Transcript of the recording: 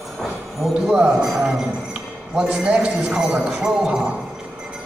We'll do what's next is called a crow hop.